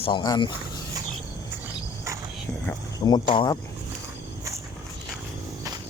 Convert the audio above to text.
สองอัน นะครับลงบนต่อครับ